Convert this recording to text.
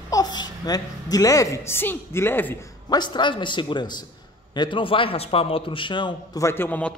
Off, né? De leve? Sim, de leve, mas traz mais segurança. Né? Tu não vai raspar a moto no chão, tu vai ter uma moto.